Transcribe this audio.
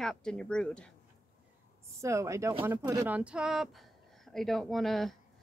Capped in your brood. So I don't want to put it on top. I don't want to.